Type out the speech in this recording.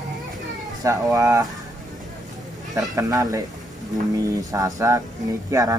Saq wah terkenal leq gumi Sasak niki aran.